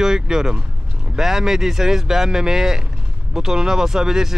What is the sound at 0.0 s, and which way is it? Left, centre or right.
Speech, centre.